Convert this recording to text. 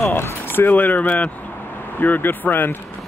Oh, see you later, man. You're a good friend.